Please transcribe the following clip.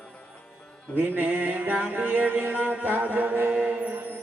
વિને દાંડીએ વિના તાજવે.